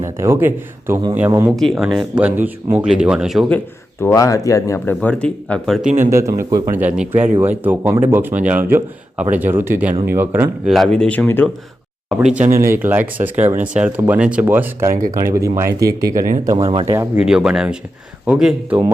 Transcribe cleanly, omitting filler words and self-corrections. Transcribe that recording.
ના થાય. ઓકે, તો હું એમાં મૂકી અને બધું જ મોકલી દેવાનો છું. ઓકે, તો આ હતી આજની આપણે ભરતી. આ ભરતીની અંદર તમને કોઈ પણ જાતની ક્વેરી હોય તો કોમેન્ટ બોક્સમાં જણાવજો, આપણે જરૂરથી ધ્યાનનું નિરાકરણ લાવી દઈશું. મિત્રો, આપણી ચેનલને એક લાઇક, સબસ્ક્રાઈબ અને શેર તો બને જ છે બોસ, કારણ કે ઘણી બધી માહિતી એકઠી કરીને તમારા માટે આ વિડીયો બનાવી છે. ઓકે, તો.